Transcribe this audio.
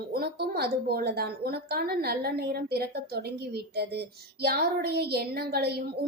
உனக்கும் அதுபோலதான். உனக்கான நல்ல நேரம் பிறக்கத் தொடங்கிவிட்டது. யாருடைய எண்ணங்களையும்.